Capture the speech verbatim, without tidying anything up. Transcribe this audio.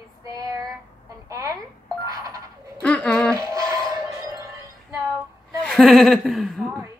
Is there an N? Mm-mm. No, no N. Sorry.